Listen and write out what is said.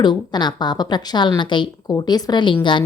తన పాప ప్రక్షాళనకై కోటేశ్వర లింగాన్ని